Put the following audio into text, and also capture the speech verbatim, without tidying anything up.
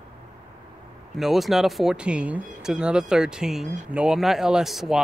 No, it's not a fourteen. It's another thirteen. No, I'm not L S.